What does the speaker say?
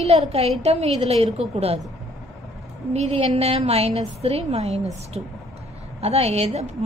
கீழே இருக்க ஐட்டம் இதில் இருக்கக்கூடாது. மீதி என்ன? -3 -2. அதான் எது.